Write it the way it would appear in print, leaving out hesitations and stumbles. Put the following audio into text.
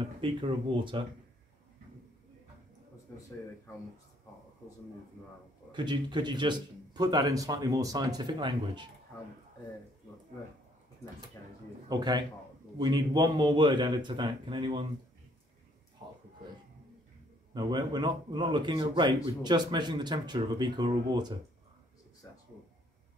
Beaker of water. I was going to say like how much the particles are moving around. But Could you just put that in slightly more scientific language? How the kinetic energy of the Okay. particles. We need one more word added to that. Can anyone? Particle collision. No, we're not looking at rate. We're just measuring the temperature of a beaker of water. Successful.